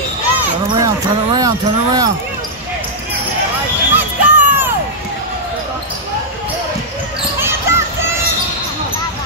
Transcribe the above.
Turn around, turn around, turn around. Let's go! Hands up,